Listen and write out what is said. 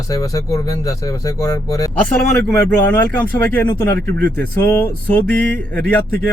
যাচাই বাছাই করবেন। যাচাই বাছাই করার পরে আসসালামু আলাইকুম এভরিওয়ান, welcome সবাইকে নতুন আরেকটি ভিডিওতে। সো সৌদি রিয়াদ থেকে।